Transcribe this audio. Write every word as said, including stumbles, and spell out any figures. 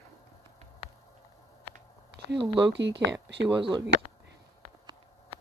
She's low-key camp. She was low-key.